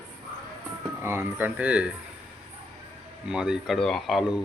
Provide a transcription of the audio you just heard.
ఎందుకంటే మాది ఇక్కడ హాలు.